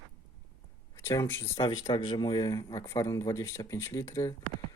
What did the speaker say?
Chciałem przedstawić także moje akwarium 25 litry.